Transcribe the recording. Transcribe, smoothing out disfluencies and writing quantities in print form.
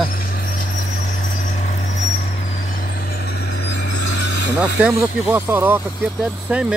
Nós temos aqui Voçoroca aqui até de 100